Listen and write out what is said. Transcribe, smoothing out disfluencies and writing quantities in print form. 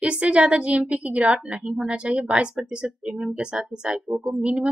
इससे ज्यादा जीएमपी की गिरावट नहीं होना चाहिए। 22% प्रीमियम के साथ इस आईपीओ को मिनिमम।